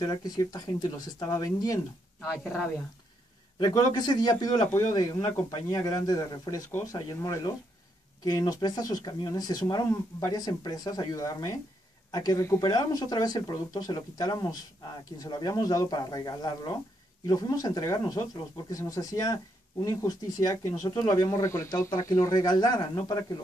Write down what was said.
Enterar que cierta gente los estaba vendiendo. Ay, qué rabia. Recuerdo que ese día pido el apoyo de una compañía grande de refrescos allá en Morelos, que nos presta sus camiones. Se sumaron varias empresas a ayudarme a que recuperáramos otra vez el producto, se lo quitáramos a quien se lo habíamos dado para regalarlo y lo fuimos a entregar nosotros, porque se nos hacía una injusticia que nosotros lo habíamos recolectado para que lo regalaran, no para que lo